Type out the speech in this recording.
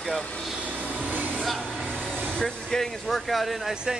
Go. Chris is getting his workout in. I sent